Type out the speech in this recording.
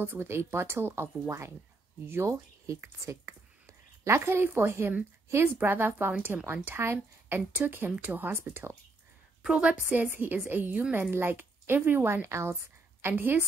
With a bottle of wine. Yo hectic. Luckily for him, his brother found him on time and took him to hospital. Proverb says he is a human like everyone else and his